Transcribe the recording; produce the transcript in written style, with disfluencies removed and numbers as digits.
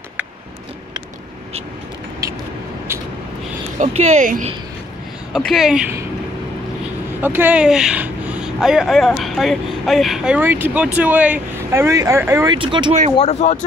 Okay. Okay. Okay. Are you ready to go to a water fountain?